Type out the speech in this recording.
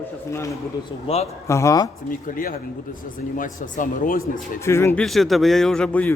Зараз у мене буде це Влад, це мій колега, він буде займатися саме розницею. Чи ж він більше від тебе, я його вже боюсь.